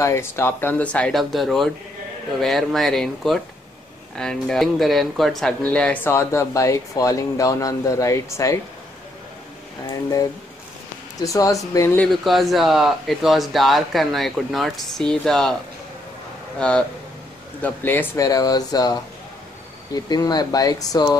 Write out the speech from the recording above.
I stopped on the side of the road to wear my raincoat, and in the raincoat suddenly I saw the bike falling down on the right side, and this was mainly because it was dark and I could not see the place where I was keeping my bike. So